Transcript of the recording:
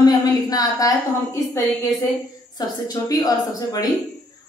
में हमें लिखना आता है तो हम इस तरीके से सबसे छोटी और सबसे बड़ी।